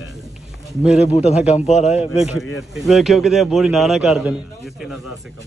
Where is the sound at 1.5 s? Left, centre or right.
Left.